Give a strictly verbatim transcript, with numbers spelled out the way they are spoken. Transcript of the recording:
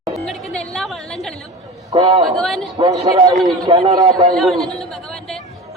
പങ്കെടുക്കുന്ന എല്ലാ വള്ളങ്ങളിലും ഭഗവാൻ സ്പോൺസറായി കാനറ ബാങ്കും എല്ലാ വള്ളങ്ങളിലും ഭഗവാന്റെ.